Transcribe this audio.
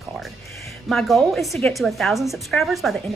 Card. My goal is to get to 1,000 subscribers by the end